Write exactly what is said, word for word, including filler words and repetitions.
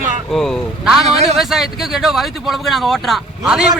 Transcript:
ஓ. நாங்க வந்து விவசாயத்துக்கு ஏதோ வயிற்று பொழப்புக்கு நாங்க ஓட்டுறோம். அதையும்.